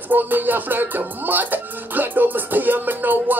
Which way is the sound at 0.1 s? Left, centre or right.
Right.